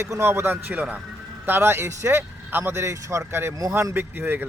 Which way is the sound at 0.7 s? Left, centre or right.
Right.